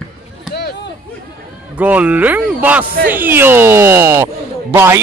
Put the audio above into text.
Galing Basio! By